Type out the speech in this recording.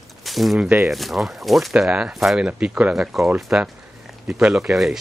In inverno, oltre a fare una piccola raccolta di quello che resta,